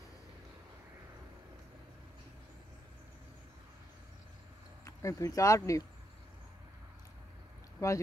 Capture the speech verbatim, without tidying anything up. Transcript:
E più tardi, quasi.